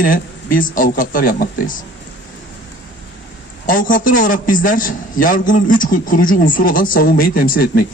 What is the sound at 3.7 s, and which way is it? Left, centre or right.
A man's voice, left.